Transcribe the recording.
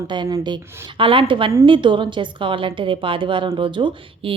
ఉంటాయనండి. అలాంటివన్నీ దూరం చేసుకోవాలంటే రేపు ఆదివారం రోజు ఈ